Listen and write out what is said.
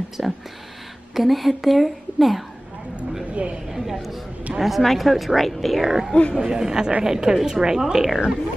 So, gonna head there now. That's my coach right there. That's our head coach right there.